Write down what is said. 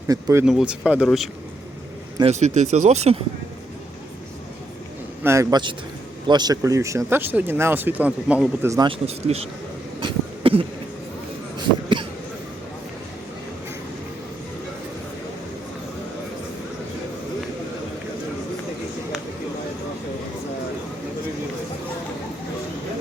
Відповідно, вулиця Федоровича не освітлюється зовсім. А як бачите, площа Коліївщини теж сьогодні не освітлена, тут мало бути значно світліше.